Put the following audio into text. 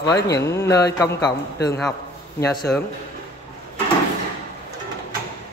Với những nơi công cộng, trường học, nhà xưởng.